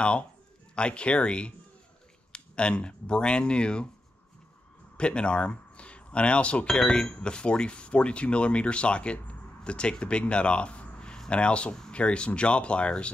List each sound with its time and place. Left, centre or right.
0.7 s speech: left
4.9 s speech: left